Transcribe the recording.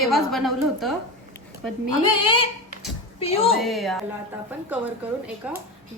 तेव्हाच बनवलं होतं, पण मी याला आता आपण कव्हर करून एका.